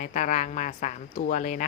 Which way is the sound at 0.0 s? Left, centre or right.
Left.